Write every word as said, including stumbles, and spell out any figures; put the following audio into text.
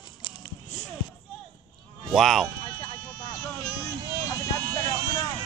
Wow.